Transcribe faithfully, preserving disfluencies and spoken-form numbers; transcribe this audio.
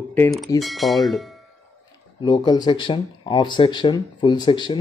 Obtained is called local section, half section, full section.